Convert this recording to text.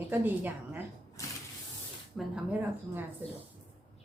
ก็ดีอย่างนะ มันทำให้เราทำงานสะดวก